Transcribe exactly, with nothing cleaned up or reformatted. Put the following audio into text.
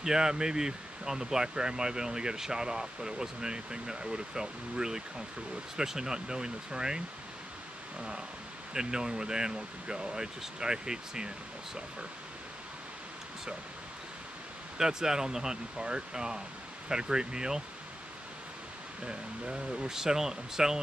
Yeah, maybe on the black bear I might have been able to get a shot off, but it wasn't anything that I would have felt really comfortable with, especially not knowing the terrain, um, and knowing where the animal could go. I just, I hate seeing animals suffer. So that's that on the hunting part. Um, had a great meal, and, uh, we're settling. I'm settling.